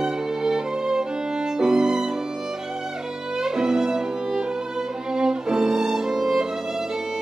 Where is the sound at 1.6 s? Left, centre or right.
Centre.